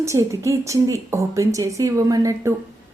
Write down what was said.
చేతికి ఇచ్చింది, ఓపెన్ చేసి ఇవ్వమన్నట్టు.